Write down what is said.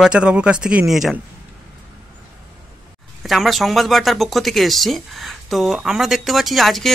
গোরাচাঁদ বাবুর কাছ থেকেই নিয়ে যান। আচ্ছা, আমরা সংবাদ বার্তার পক্ষ থেকে এসেছি। তো আমরা দেখতে পাচ্ছি যে আজকে